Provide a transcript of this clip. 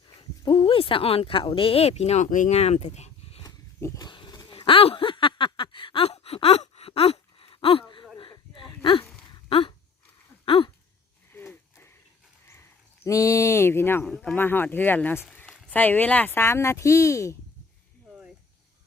ปุ้ยสะออนเขาเด้พี่น้องเอ้ยงามแต่นี่ เอา เอาเอาเอาเอา เอาเอา เอา นี่พี่น้องก็มาหอดเฮือนแล้วใส่เวลา3 นาที